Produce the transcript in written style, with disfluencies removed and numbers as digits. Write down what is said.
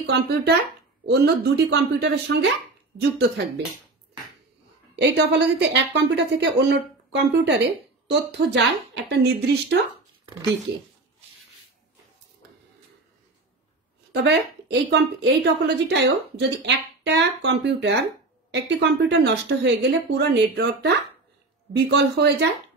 Computer অন্য দুটি কম্পিউটারের সঙ্গে যুক্ত থাকবে। এই টপোলজিতে এক কম্পিউটার থেকে অন্য কম্পিউটারে তথ্য যায় একটা নির্দিষ্ট দিকে। তবে এই টপোলজিটায়ও যদি একটি কম্পিউটার নষ্ট হয়ে গেলে পুরো নেটওয়ার্কটা বিকল হয়ে যায়।